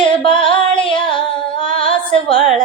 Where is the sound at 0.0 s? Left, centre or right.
Left.